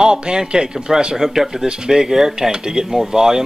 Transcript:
Small pancake compressor hooked up to this big air tank to get more volume.